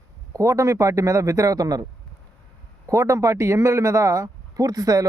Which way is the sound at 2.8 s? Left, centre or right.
Right.